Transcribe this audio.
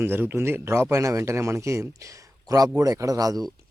జరుగుతుంది. డ్రాప్ అయిన వెంటనే మనకి క్రాప్ కూడా ఎక్కడ రాదు.